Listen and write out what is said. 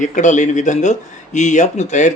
ఎక్కడా లేని విధంగా ఈ యాప్ను తయారు.